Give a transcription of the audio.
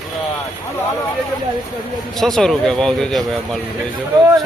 600 રૂપિયા ભાવ થયો છે ભાઈ આ માલ, જોઈ શકો.